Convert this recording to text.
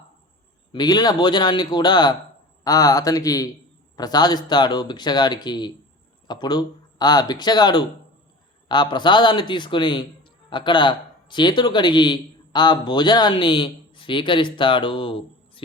మిగిలిన భోజనాన్ని కూడా అతనికి ప్రసాదిస్తాడు భిక్షగాడికి. అప్పుడు ఆ భిక్షగాడు ఆ ప్రసాదాన్ని తీసుకుని అక్కడ చేతులు కడిగి ఆ భోజనాన్ని స్వీకరిస్తాడు.